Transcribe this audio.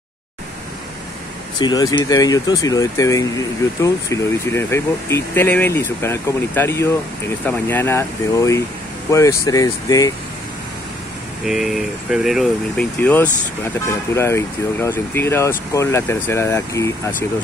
Siloé City TV en YouTube, Siloé TV en YouTube, Siloé City en Facebook y Televeli, su canal comunitario, en esta mañana de hoy, jueves 3 de febrero de 2022, con una temperatura de 22 grados centígrados, con la tercera de aquí haciendo